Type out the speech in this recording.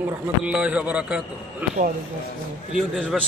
রহমতুল্লাহ বারাকাতুহু। প্রিয় দেশবাসী।